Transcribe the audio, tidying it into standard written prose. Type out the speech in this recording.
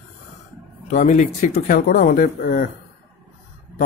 তো আমি লিখছি, একটু খেয়াল করো। আমাদের।